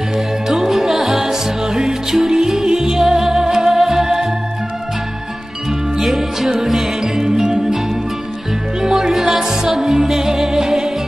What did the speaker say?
돌아설 줄이야. 예전에는 몰랐었네.